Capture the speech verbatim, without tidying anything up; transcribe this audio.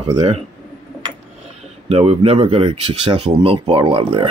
Over there. Now, we've never got a successful milk bottle out of there.